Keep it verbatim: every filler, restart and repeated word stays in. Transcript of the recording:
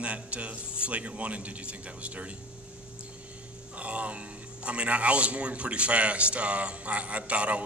That uh, flagrant one, and did you think that was dirty? Um, I mean, I, I was moving pretty fast. Uh, I, I thought I